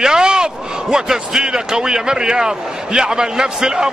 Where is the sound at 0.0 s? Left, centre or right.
Centre.